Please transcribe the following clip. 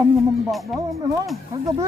Naman ba? Ano? Kagabi.